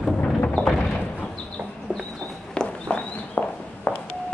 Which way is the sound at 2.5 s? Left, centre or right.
Left.